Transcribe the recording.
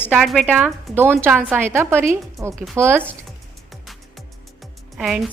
Start बेटा. दोन chance आहेत हा परी. Okay, first and.